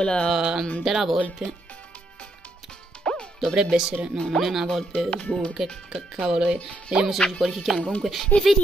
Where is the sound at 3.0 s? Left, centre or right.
Centre.